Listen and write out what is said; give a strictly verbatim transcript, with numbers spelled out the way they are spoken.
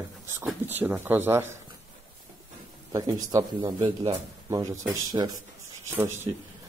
Skupić się na kozach, w jakimś stopniu na bydle, może coś się w, w przyszłości.